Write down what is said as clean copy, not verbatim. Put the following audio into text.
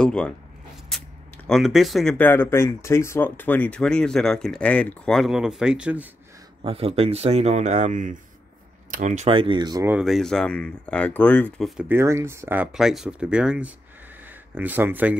Build one. On the best thing about it being T-Slot 2020 is that I can add quite a lot of features. Like I've been seeing on TradeMe, there's a lot of these grooved with the bearings, plates with the bearings, and some thing.